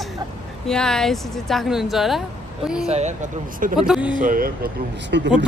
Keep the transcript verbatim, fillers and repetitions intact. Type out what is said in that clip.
यहाँ आएपछि चाहिँ चाख्नुहुन्छ होला।